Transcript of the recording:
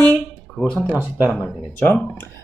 그걸 선택할 수 있다는 말이 되겠죠.